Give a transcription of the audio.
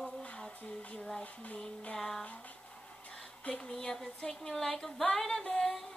How do you like me now? Pick me up and take me like a vitamin.